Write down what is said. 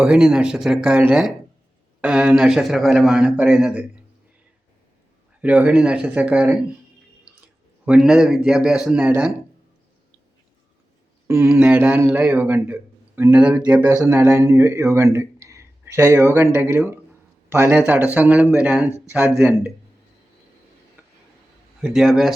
രോഹിണി നക്ഷത്രക്കാരുടെ നക്ഷത്രഫലമാണ് പറയുന്നത്. രോഹിണി നക്ഷത്രക്കാർ ഉന്നത വിദ്യാഭ്യാസം നേടാനുള്ള യോഗമുണ്ട്. ഉന്നത വിദ്യാഭ്യാസം നേടാൻ യോഗമുണ്ട്. പക്ഷേ യോഗം ഉണ്ടെങ്കിലും പല തടസ്സങ്ങളും വരാൻ സാധ്യതയുണ്ട്. വിദ്യാഭ്യാസം.